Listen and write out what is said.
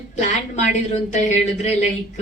Plan ಮಾಡಿದ್ರು ಅಂತ ಹೇಳಿದ್ರೆ ಲೈಕ್.